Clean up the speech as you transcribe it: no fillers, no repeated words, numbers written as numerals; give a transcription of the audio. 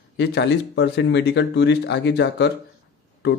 ये 40% medical tourist आगे जाकर।